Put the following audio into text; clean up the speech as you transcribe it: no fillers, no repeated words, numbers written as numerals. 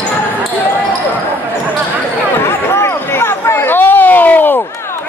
Oh!